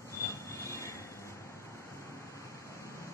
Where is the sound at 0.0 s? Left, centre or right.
Left.